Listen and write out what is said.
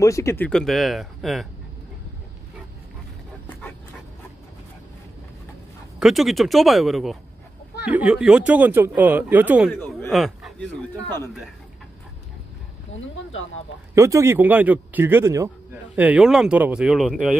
멋있게 뛸 건데, 예. 그쪽이 좀 좁아요, 그리고. 요쪽은 좀, 요쪽은, 왜 점프하는데? 노는 건 줄 아나 봐. 요쪽이 공간이 좀 길거든요. 예, 요로 한번 돌아보세요. 요로. 내가.